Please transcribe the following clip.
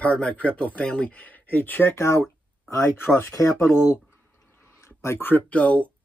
Part of my crypto family. Hey, check out iTrustCapital, my crypto.